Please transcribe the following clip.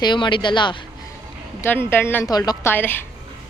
Save ಮಾಡಿದ್ದೆಲ್ಲ done done ಅಂತ ಹೊರಟೋಗ್ತಾ ಇದೆ.